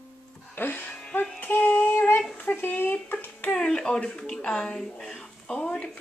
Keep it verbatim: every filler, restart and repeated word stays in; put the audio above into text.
Okay, right, pretty, pretty girl. Oh, the pretty eye. Oh, the